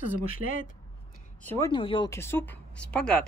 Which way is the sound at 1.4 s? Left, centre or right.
Centre.